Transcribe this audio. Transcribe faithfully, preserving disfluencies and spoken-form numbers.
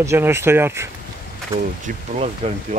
Dođe nešto jače. To džip prolazi, kažem ti.